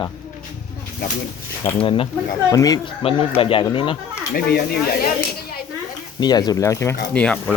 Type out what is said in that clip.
ดับเงิน ดับเงินนะ มันมีแบบใหญ่กว่านี้นะ ไม่มีอันนี้ใหญ่ นี่ใหญ่สุดแล้วใช่ไหมนี่ครับ